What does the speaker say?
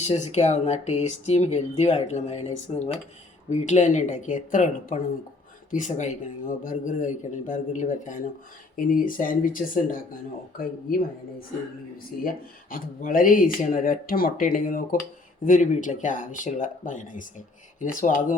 വിശ്വസിക്കാവുന്ന ടേസ്റ്റിയും ഹെൽത്തിയും ആയിട്ടുള്ള മയണൈസ് നിങ്ങൾ വീട്ടിൽ തന്നെ ഉണ്ടാക്കി എത്ര എളുപ്പമാണ് നോക്കൂ. പിസ്സ കഴിക്കണമെങ്കിലോ ബർഗർ കഴിക്കണമെങ്കിൽ ബർഗറിൽ പറ്റാനോ ഇനി സാൻഡ്വിച്ചസ് ഉണ്ടാക്കാനോ ഒക്കെ ഈ മയണൈസ് നിങ്ങൾ യൂസ് ചെയ്യുക. അത് വളരെ ഈസിയാണ്. ഒരൊറ്റ മുട്ടയുണ്ടെങ്കിൽ നോക്കൂ, ഇതൊരു വീട്ടിലേക്ക് ആവശ്യമുള്ള മയണൈസായി. പിന്നെ സ്വാദ്.